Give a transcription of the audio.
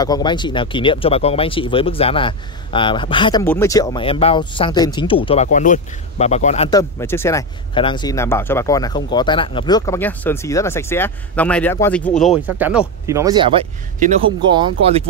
Con các anh chị nào kỷ niệm cho bà con các anh chị với mức giá là 240 triệu mà em bao sang tên chính chủ cho bà con luôn, và bà con an tâm về chiếc xe này. Khả năng xin đảm bảo cho bà con là không có tai nạn ngập nước các bác nhé. Sơn xi rất là sạch sẽ. Dòng này thì đã qua dịch vụ rồi, chắc chắn rồi thì nó mới rẻ vậy, chứ nếu không có qua dịch vụ.